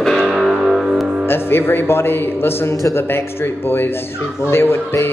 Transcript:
If everybody listened to the Backstreet Boys, there would be